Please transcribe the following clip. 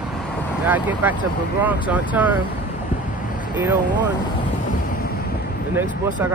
Gotta get back to the Bronx on time. It's 8:01. The next bus I